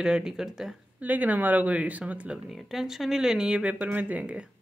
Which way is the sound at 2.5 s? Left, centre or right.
Centre.